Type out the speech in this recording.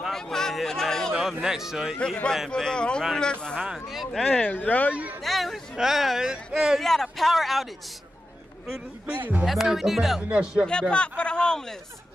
Here, man. You know I'm next, shorty. E-Man, baby, trying to get behind. Damn, yo. Damn, we had a power outage. That's what we do, though. Hip hop for the homeless.